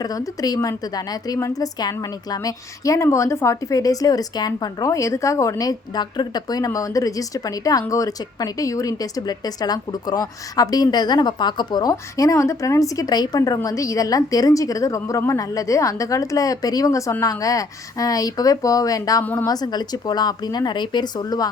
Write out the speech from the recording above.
வந்து 3 மந்த்து தானே, 3 மந்த்தில் ஸ்கேன் பண்ணிக்கலாமே, ஏன் நம்ம வந்து 45 டேஸ்லேயே ஒரு ஸ்கேன் பண்ணுறோம்? எதுக்காக உடனே டாக்டர்கிட்ட போய் நம்ம வந்து ரிஜிஸ்டர் பண்ணிவிட்டு அங்கே ஒரு செக் பண்ணிவிட்டு urine test, blood test எல்லாம் கொடுக்குறோம் அப்படின்றத தான் நம்ம பார்க்க போகிறோம். ஏன்னா வந்து ப்ரெக்னன்சிக்கு ட்ரை பண்ணுறவங்க வந்து இதெல்லாம் தெரிஞ்சுக்கிறது ரொம்ப ரொம்ப நல்லது. அந்த காலத்தில் பெரியவங்க சொன்னாங்க, இப்போவே போக வேண்டாம், 3 மாதம் கழித்து போகலாம் அப்படின்னு நிறைய பேர் சொல்லுவாங்க.